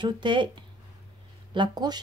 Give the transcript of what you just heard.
Ajouter la couche.